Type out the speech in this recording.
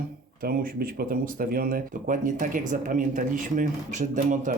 To musi być potem ustawione dokładnie tak, jak zapamiętaliśmy przed demontażem.